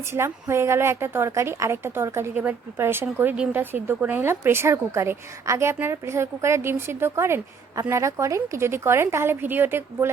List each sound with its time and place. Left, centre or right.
0.1 s a woman's voice: right
2.3 s a woman's voice: right
2.8 s a woman's voice: right